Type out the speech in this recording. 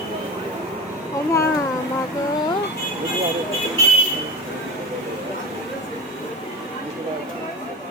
ও মা, মা গো।